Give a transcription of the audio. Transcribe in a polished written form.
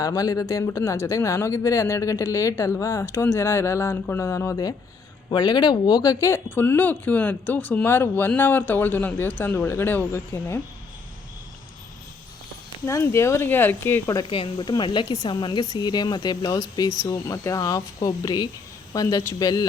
Normal ಇರುತ್ತೆ ಅಂದ್ಬಿಟ್ಟು ನಾನು ಜೊತೆಗೆ ನಾನು ಹೋಗಿದ್ದು ಬೇರೆ 12 ಗಂಟೆ ಲೇಟ್ ಅಲ್ವಾ, ಅಷ್ಟೊಂದು ಜನ ಇರಲ್ಲ ಅಂದ್ಕೊಂಡು ನಾನು ಹೋದೆ. ಒಳಗಡೆ ಹೋಗೋಕ್ಕೆ ಫುಲ್ಲು ಕ್ಯೂ ಇತ್ತು. ಸುಮಾರು 1 ಅವರ್ ತೊಗೊಳ್ತು ನಂಗೆ ದೇವಸ್ಥಾನದ ಒಳಗಡೆ ಹೋಗೋಕ್ಕೇ. ನಾನು ದೇವರಿಗೆ ಹರಕೆ ಕೊಡೋಕ್ಕೆ ಅಂದ್ಬಿಟ್ಟು ಮಡ್ಲಕ್ಕಿ ಸಾಮಾನಿಗೆ ಸೀರೆ ಮತ್ತು ಬ್ಲೌಸ್ ಪೀಸು ಮತ್ತು ಹಾಫ್ ಕೊಬ್ಬರಿ, ಒಂದು ಅಚ್ಚು ಬೆಲ್ಲ.